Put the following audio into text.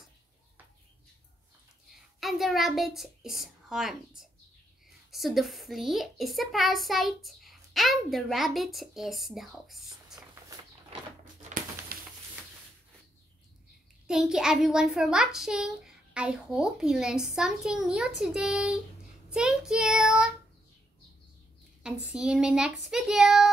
And the rabbit is harmed. So the flea is the parasite and the rabbit is the host. Thank you everyone for watching. I hope you learned something new today. Thank you! And see you in my next video.